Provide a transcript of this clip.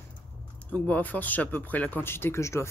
Donc bon, à force, je sais à peu près la quantité que je dois